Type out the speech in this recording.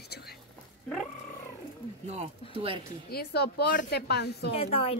No, tuerqui. Y soporte panzón.